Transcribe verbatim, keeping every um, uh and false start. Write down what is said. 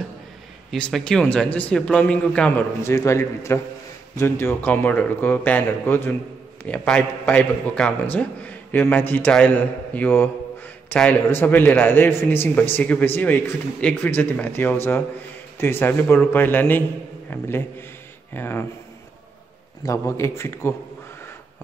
यसमा के हुन्छ भने जस्तै यो प्लम्बिङको कामहरू हुन्छ यो टोइलेटभित्र, जुन त्यो कमोडहरूको प्यानहरूको जुन यहाँ पाइप पाइपहरूको काम हुन्छ, यो माथि टाइल यो टाइलहरू सबै लिएर आएर यो फिनिसिङ भइसकेपछि यो एक फिट एक फिट जति माथि आउँछ। त्यो हिसाबले बरु पहिला नै हामीले लगभग एक फिटको।